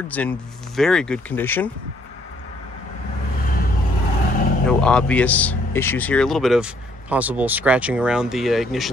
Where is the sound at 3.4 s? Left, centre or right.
Left.